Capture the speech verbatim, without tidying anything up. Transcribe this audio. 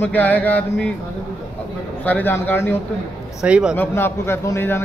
में क्या है कि आदमी सारे जानकार नहीं होते। मैं सही बात है। अपने आप को कहता हूँ नहीं जाना।